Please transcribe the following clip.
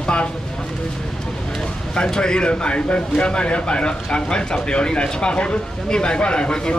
8，干脆一人买一份，不要卖200了，赶快10条你来700块，100块来回给。